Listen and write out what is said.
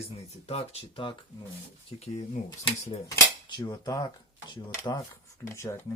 Різниці, так чи так, ну, тільки, ну, в смысле, чи отак включать.